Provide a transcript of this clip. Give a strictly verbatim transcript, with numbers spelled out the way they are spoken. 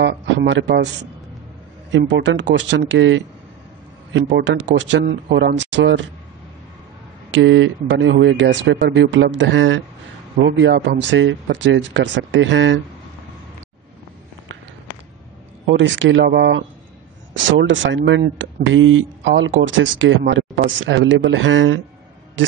हमारे पास important question के important question और आंसर के बने हुए गैस पेपर भी उपलब्ध हैं, वो भी आप हमसे परचेज कर सकते हैं। और इसके अलावा सोल्ड असाइनमेंट भी ऑल कोर्सेज के हमारे पास अवेलेबल हैं।